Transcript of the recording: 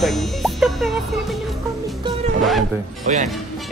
Listo para hacerme con mi cara. Hola, gente. Oigan,